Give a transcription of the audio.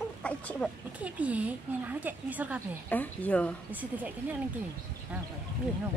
Tak icik, Mbak. Iki piye? Ngene kayak ngisor kabeh. Eh, iya. Wis dikek kene ning kene. Apa? Bingung.